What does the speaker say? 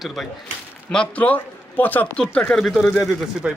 ভাই, মাত্র 75 টাকার ভিতরে দিয়ে দিতেছি ভাই।